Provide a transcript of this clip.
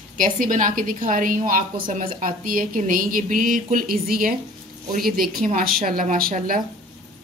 कैसे बना के दिखा रही हूँ, आपको समझ आती है कि नहीं। ये बिल्कुल इजी है। और ये देखें माशाल्लाह माशाल्लाह।